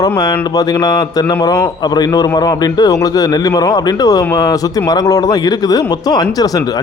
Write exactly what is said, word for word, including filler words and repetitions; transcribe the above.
And பார்த்தீங்கன்னா தென்னை மரம், அப்புறம் இன்னொரு மரம் அப்படின்ட்டு உங்களுக்கு நெல்லி மரம் அப்படின்ட்டு சுற்றி மரங்களோட தான் இருக்குது. மொத்தம் அஞ்சரை சென்ட்.